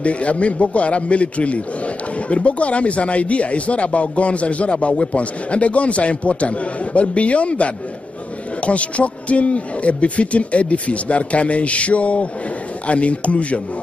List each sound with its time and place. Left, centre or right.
0.0 s speech: left